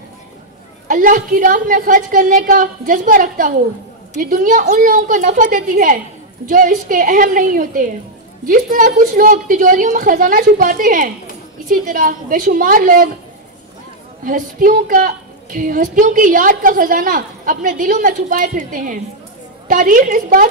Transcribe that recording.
अल्लाह की राह में खर्च करने का जज्बा रखता हो। ये दुनिया उन लोगों को नफ़ा देती है जो इसके अहम नहीं होते हैं। जिस तरह कुछ लोग तिजोरियों में ख़जाना छुपाते हैं, इसी तरह बेशुमार लोग हस्तियों की याद का ख़जाना अपने दिलों में छुपाए फिरते हैं। तारीख इस बात।